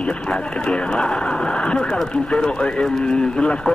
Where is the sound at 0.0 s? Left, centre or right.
Centre.